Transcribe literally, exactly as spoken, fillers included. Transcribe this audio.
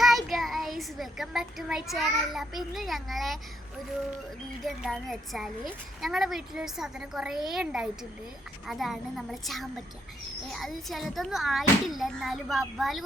Hi guys, welcome back to my channel. അപ്പോൾ ഇന്ന് ഞങ്ങളെ ഒരു വീഡിയോ എന്താണെന്ന് വെച്ചാൽ, ഞങ്ങളുടെ വീട്ടിലൊരു സാധനം കുറേ ഉണ്ടായിട്ടുണ്ട്. അതാണ് നമ്മളെ ചാമ്പയ്ക്ക. ഏ, അത് ചിലതൊന്നും ആയിട്ടില്ല, എന്നാലും വവ്വാൽ.